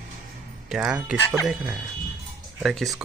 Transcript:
क्या किसको देख रहा है? अरे किसको?